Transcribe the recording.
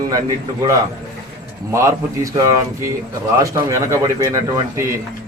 అన్నింటిని కూడా మార్పు తీసుకురావడానికి, రాష్ట్రం వెనకబడిపోయినటువంటి.